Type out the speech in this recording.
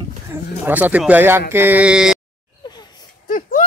Rasa dibayangke.